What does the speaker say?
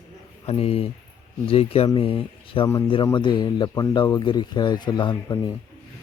आणि जे की आम्ही ह्या मंदिरामध्ये लपंडाव वगैरे खेळायचो लहानपणी.